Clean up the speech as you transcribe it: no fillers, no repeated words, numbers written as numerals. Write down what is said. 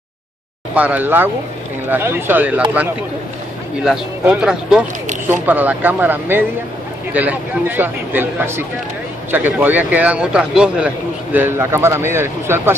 Para el lago, en la esclusa del Atlántico, y las otras dos son para la cámara media de la esclusa del Pacífico. O sea que todavía quedan otras dos de la cámara media de la esclusa del Pacífico.